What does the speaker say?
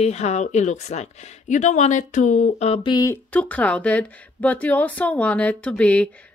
How it looks like. You don't want it to be too crowded, but you also want it to be